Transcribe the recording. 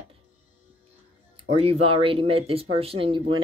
Or you've already met this person and you went